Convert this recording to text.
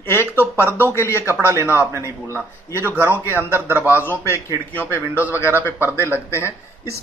एक तो पर्दों के लिए कपड़ा लेना आपने नहीं भूलना। ये जो घरों के अंदर दरवाजों पे, खिड़कियों पे, विंडोज वगैरह पे पर्दे लगते हैं, इस